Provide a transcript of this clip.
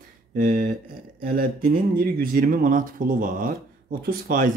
Ələddinin deyir 120 manat pulu var. 30%